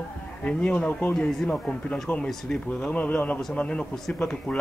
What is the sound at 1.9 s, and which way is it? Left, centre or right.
Speech, left.